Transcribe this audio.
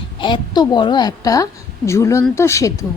এত বড় একটা ঝুলন্ত সেতু।